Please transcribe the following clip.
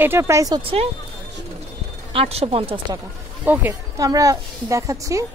এটার প্রাইস হচ্ছে 850 টাকা। ওকে, তো আমরা দেখাচ্ছি।